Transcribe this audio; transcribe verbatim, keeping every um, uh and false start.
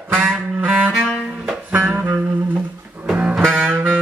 (no speech)